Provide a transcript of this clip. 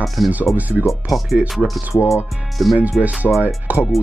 Happening. So obviously we've got Pockets, Repertoire, the menswear site, Coggle.